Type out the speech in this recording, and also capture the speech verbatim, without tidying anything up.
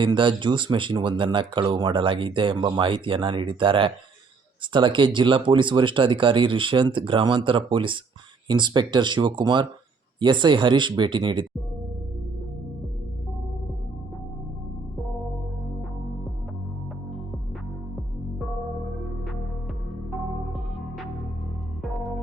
Juice machine ಒಂದನ್ನು ಕಳವು ಮಾಡಲಾಗಿದೆ ಎಂಬ ಮಾಹಿತಿಯನ್ನು ನೀಡಿದ್ದಾರೆ. ಸ್ಥಳಕ್ಕೆ ಜಿಲ್ಲಾ ಪೊಲೀಸ್ ವರಿಷ್ಠಾಧಿಕಾರಿ ರಿಷಂತ್, ಗ್ರಾಮಾಂತರ police inspector Shivakumar, SI Harish ಭೇಟಿ ನೀಡಿದ್ದಾರೆ.